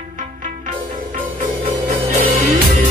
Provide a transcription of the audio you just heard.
(no speech)